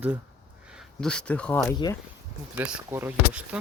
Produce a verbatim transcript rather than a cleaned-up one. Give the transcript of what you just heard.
Достигає. Буде скоро йошта.